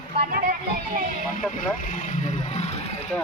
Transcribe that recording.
வட்டத்தில். ரைட்டா?